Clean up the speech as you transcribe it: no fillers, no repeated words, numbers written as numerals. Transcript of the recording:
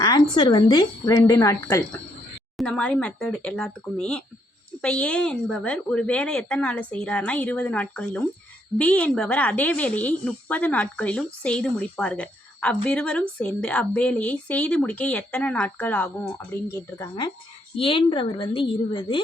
Answer வந்து 2 நாட்கள். இந்த மாதிரி மெத்தட் எல்லாத்துக்குமே. இப்போ ஏ என்பவர் ஒரு வேலை எத்தனை நாளில் செய்கிறாருன்னா 20 நாட்களிலும், பி என்பவர் அதே வேலையை 30 நாட்களிலும் செய்து முடிப்பார்கள். அவ்விருவரும் சேர்ந்து அவ்வேலையை செய்து முடிக்க எத்தனை நாட்கள் ஆகும் அப்படின்னு கேட்டிருக்காங்க. ஏன்றவர் வந்து 20.